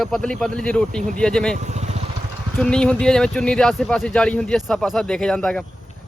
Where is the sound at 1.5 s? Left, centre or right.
Right.